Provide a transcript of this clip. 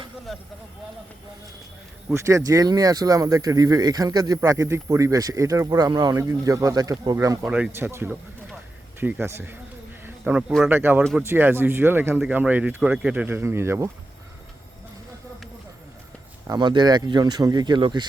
Kushtia jail নিয়ে আসলে আমাদের একটা রিভিউ, এখানকার যে প্রাকৃতিক পরিবেশ এটার উপর আমরা অনেকদিন যাবত একটা প্রোগ্রাম করার ইচ্ছা ছিল। ঠিক আছে, তো আমরা পুরোটা কভার করছি অ্যাজ ইউজুয়াল। এখান থেকে আমরা এডিট করে কেটে টেটে নিয়ে যাব। আমাদের একজন সঙ্গীকে লোকেশন।